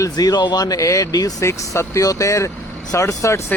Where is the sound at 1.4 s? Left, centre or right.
Left.